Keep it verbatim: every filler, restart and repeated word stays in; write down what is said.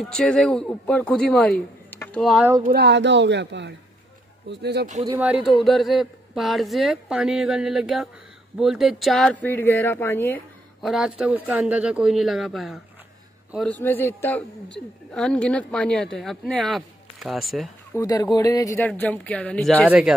नीचे से ऊपर खुदी मारी तो आया पूरा आधा हो गया पहाड़। उसने जब खुदी मारी तो उधर से पहाड़ से पानी निकलने लग गया। बोलते चार फीट गहरा पानी है और आज तक उसका अंदाजा कोई नहीं लगा पाया। और उसमें से इतना अनगिनत पानी आता है अपने आप। कहाँ से? उधर घोड़े ने जिधर जंप किया था नीचे से। जा रहे क्या?